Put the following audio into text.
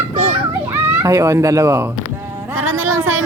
Ay, on, dalawa oh. Tara na lang sa.